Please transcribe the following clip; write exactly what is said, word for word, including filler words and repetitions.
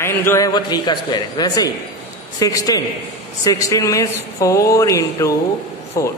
जो है वो थ्री का स्क्वायर है। वैसे ही sixteen, sixteen means four into four.